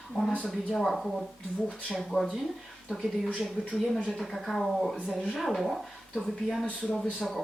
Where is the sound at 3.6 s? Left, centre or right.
Left.